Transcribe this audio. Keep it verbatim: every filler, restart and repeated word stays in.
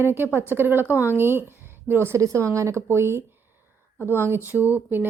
അങ്ങനെയൊക്കെ പച്ചക്കറികളൊക്കെ വാങ്ങി, ഗ്രോസറീസ് വാങ്ങാനൊക്കെ പോയി, അത് വാങ്ങിച്ചു. പിന്നെ.